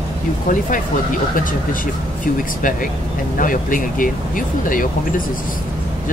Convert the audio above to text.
You qualified for the Open Championship a few weeks back, and now you're playing again. Do you feel that your confidence is